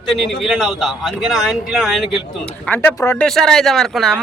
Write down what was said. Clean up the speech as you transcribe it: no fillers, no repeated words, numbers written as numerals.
నేను విలన్ అవుతా, అందుకని ఆయన గెలుపుతుండు. అంటే ప్రొడ్యూసర్ అయిదాం అనుకున్నా.